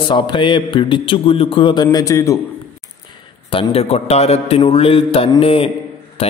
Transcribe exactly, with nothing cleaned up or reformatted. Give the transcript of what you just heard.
സഭയെ പിടിച്ചുകുലുക്കുക തന്നെ ചെയ്തു. തന്റെ കൊട്ടാരത്തിനുള്ളിൽ തന്നെ.